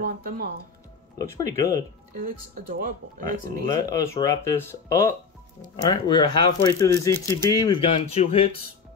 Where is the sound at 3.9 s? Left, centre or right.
Centre.